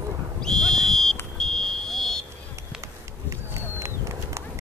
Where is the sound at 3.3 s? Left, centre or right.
Right.